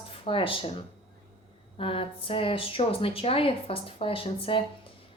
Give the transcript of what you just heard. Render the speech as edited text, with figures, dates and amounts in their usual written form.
Fashion. Це що означає fast fashion? Це